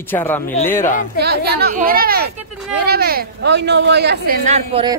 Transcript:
Charramilera. Ya no, míreme, míreme, hoy no voy a cenar por eso.